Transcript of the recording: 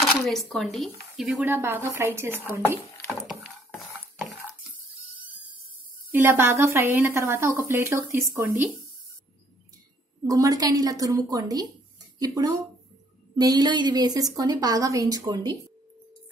పప్పు వేసుకోండి. ఇవి కూడా బాగా ఫ్రై చేసుకోండి. ఇలా బాగా ఫ్రై అయిన తర్వాత ఒక ప్లేట్లోకి తీసుకోండి. గుమ్మడికాయని ఇలా తురుముకోండి. ఇప్పుడు నెయ్యిలో ఇది వేసేసుకొని బాగా వేయించుకోండి.